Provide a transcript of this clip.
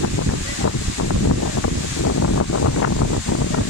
(no speech)